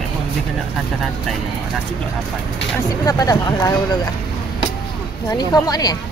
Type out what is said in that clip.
Dia kena santai-santai je. Nasi pula sampai. Nasi pun sampai dah. Alah, ulah. Nah, ni kamak ni eh?